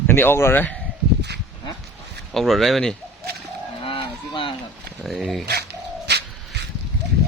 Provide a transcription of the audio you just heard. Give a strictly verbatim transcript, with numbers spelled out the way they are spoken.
อันนี้ออกรถไหม ออกรถได้ไหมนี่ อ่าซื้อมาครับ เออ